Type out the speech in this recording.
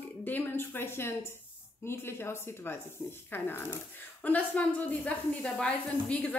Dementsprechend niedlich aussieht, weiß ich nicht. Keine Ahnung. Und das waren so die Sachen, die dabei sind. Wie gesagt,